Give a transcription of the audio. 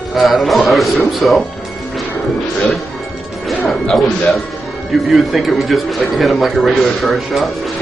I don't know. I would assume so. Really? Yeah. I wouldn't have. You would think it would just like hit him like a regular charge shot?